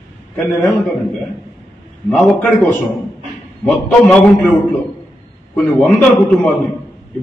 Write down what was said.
కానీ నేనేమంటానంటే, నా ఒక్కడి కోసం మొత్తం మాగుంట లేఅవుట్లో కొన్ని వందల కుటుంబాలని.